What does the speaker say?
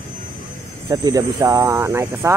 Saya tidak bisa naik ke sana.